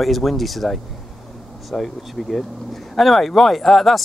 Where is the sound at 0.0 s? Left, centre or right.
Centre.